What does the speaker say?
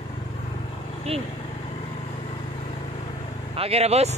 Okay ra, boss?